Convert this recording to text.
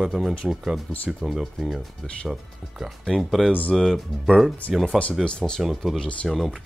Completamente deslocado do sítio onde eu tinha deixado o carro. A empresa Bird, e eu não faço ideia se funciona todas assim ou não, porque